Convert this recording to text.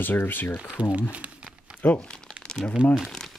Preserves your chrome. Oh, never mind.